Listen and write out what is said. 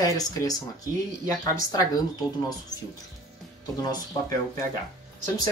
Cresçam aqui e acabe estragando todo o nosso filtro, todo o nosso papel pH. Você não precisa.